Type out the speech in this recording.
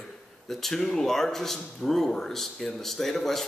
The two largest brewers in the state of West